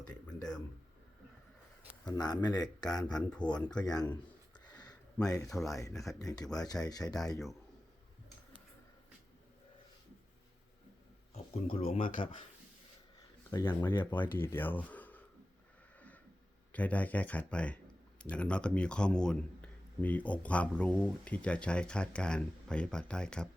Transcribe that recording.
ติเหมือนเดิม สนามแม่เหล็กการผันผวนก็ยัง ไม่เท่าไหร่นะครับ ยังถือว่าใช้ได้อยู่ ขอบคุณคุณหลวงมากครับ ก็ยังไม่เรียบร้อยดีเดี๋ยว ใช้ได้แก้ไขไป อย่างน้อยก็มีข้อมูล มีองค์ความรู้ที่จะใช้คาดการณ์ภัยพิบัติได้ครับ